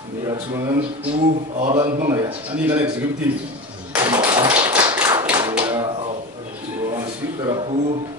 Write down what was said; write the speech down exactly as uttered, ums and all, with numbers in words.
Nia chuan Pu Arlan Hmangaih ani kan executive. Nia chuan sir bera Pu.